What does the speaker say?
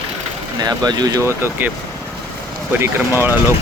અને આ બાજુ જુઓ તો કે પરિક્રમાવાળા લોકો.